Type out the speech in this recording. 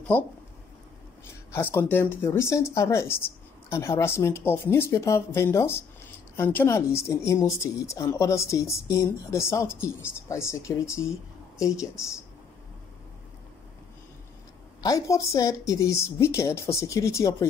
IPOB has condemned the recent arrest and harassment of newspaper vendors and journalists in Imo State and other states in the southeast by security agents. IPOB said it is wicked for security operators.